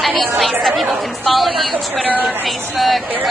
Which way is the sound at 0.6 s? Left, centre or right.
Centre.